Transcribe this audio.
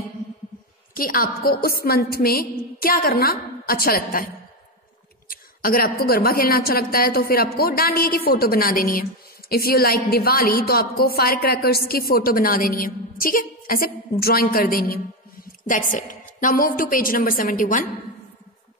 कि आपको उस मंथ में क्या करना अच्छा लगता है। अगर आपको गरबा खेलना अच्छा लगता है तो फिर आपको डांडिया की फोटो बना देनी है। If you like Diwali तो आपको फायर क्रैकर्स की फोटो बना देनी है, ठीक है, ऐसे ड्राइंग कर देनी है। That's it. Now move to page number 71.